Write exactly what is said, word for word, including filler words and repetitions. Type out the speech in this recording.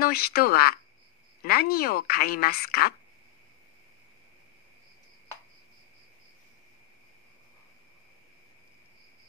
の人は何を買いますか？